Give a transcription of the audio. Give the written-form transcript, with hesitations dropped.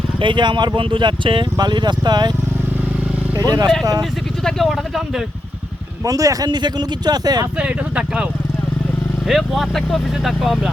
এই যে আমার বন্ধু যাচ্ছে বালির রাস্তায়, এই যে রাস্তা। নিচে কিছু থাকে ওটাতে টান দে। বন্ধু, এখান নিচে কোনো কিছু আছে? আছে, এটা তো ধাক্কাও। হে বয়ার থাকতো অফিসে ধাক্কাও আমরা।